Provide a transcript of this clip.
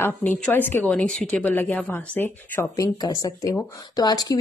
अपनी चॉइस के according suitable लगे आप वहाँ से शॉपिंग कर सकते हो। तो आज की।